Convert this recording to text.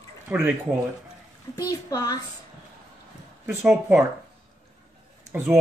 What do they call it? Beef boss. This whole part is all.